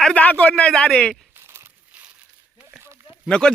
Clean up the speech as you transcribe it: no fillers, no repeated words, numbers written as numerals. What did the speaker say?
अरे जा, कोण नाही, जा रे, नको.